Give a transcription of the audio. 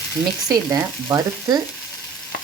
மிக்சியில் வறுத்து.